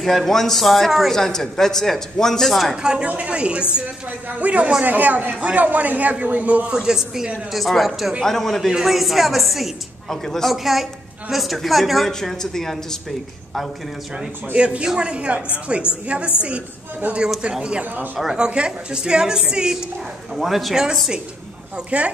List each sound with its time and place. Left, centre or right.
0.0 s a man's voice: centre
2.8 s a woman's voice: centre
6.7 s a woman's voice: centre
7.5 s a man's voice: centre
8.6 s a man's voice: centre
14.5 s a woman's voice: right; by 21.0 s centre
21.7 s a woman's voice: right